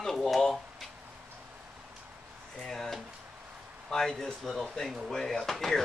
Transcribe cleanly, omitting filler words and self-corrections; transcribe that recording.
The wall and hide this little thing away up here.